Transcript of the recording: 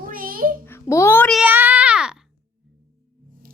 모리야!